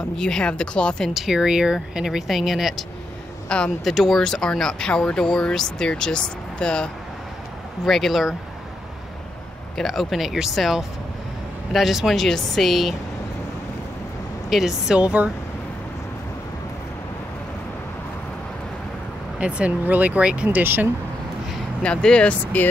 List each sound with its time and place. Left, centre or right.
0.2 s speech: centre
1.1 s speech: centre
3.4 s a man's voice: centre
3.8 s speech: centre
9.8 s speech: centre
14.5 s speech: centre
15.0 s speech: centre
19.4 s speech: centre
21.8 s speech: centre